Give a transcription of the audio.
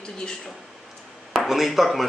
Тоді що? Вони і так майже.